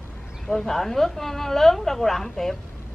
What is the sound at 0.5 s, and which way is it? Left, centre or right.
A woman's voice, centre.